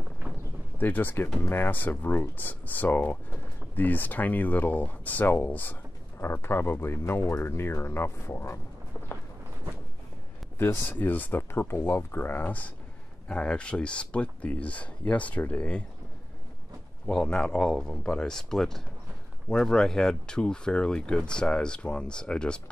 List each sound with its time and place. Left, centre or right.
0.7 s speech: left
10.6 s speech: left
17.0 s speech: centre